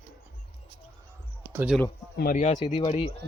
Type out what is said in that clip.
તો ચલો, અમારી આ છે દિવાળી.